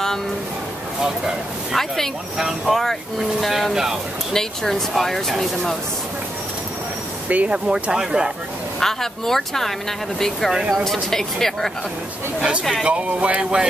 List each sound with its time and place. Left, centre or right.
1.0 s speech: centre
4.3 s speech: centre
7.2 s speech: right
8.7 s speech: centre
12.8 s speech: right